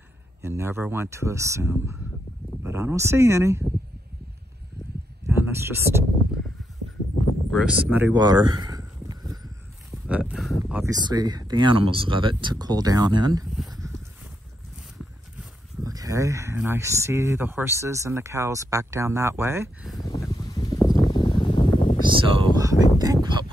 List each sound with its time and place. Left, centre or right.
0.4 s speech: centre
5.3 s speech: centre
7.5 s speech: centre
15.8 s speech: centre
20.2 s a sound: centre
22.0 s a sound: centre
22.9 s speech: centre